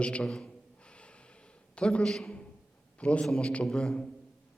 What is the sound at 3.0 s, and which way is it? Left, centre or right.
A man's voice, left.